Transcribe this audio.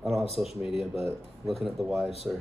I don't have social media, but looking at the wives or